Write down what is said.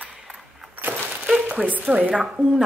E questo era un